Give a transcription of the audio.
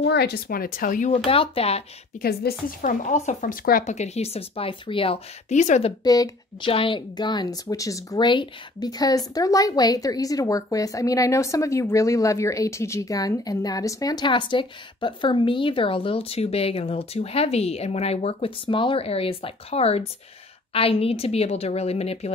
I just want to tell you about that because this is also from Scrapbook Adhesives by 3L. These are the big giant guns, which is great because they're lightweight. They're easy to work with. I mean, I know some of you really love your ATG gun and that is fantastic, but for me, they're a little too big and a little too heavy. And when I work with smaller areas like cards, I need to be able to really manipulate.